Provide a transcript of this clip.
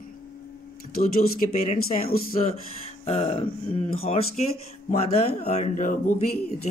तो जो उसके पेरेंट्स हैं उस हॉर्स के, मदर एंड वो भी जो।